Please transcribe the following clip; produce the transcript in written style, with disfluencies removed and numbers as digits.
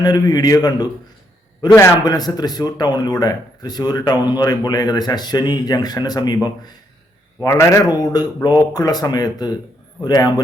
ഞാനൊരു വീഡിയോ കണ്ടു. ഒരു ആംബുലൻസ് തൃശ്ശൂർ ടൗണിലൂടെ, തൃശ്ശൂർ ടൗൺ എന്ന് പറയുമ്പോൾ ഏകദേശം അശ്വനി ജംഗ്ഷന് സമീപം വളരെ റോഡ് ബ്ലോക്കുള്ള സമയത്ത് ഒരു ആംബുലൻസ്.